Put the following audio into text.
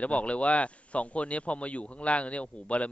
แล้วบอกเลยว่าสองคนนี้พอมาอยู่ข้างล่างเนี่ยโอ้โหบาร